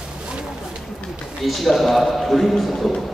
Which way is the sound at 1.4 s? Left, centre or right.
Centre.